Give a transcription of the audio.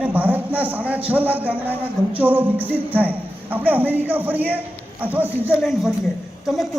ભારતના 6.5 લાખ ગામડાના ગૌચરો વિકસિત થાય. આપણે અમેરિકા ફરીએ અથવા સ્વિટ્ઝરલેન્ડ ફરીએ, તમે.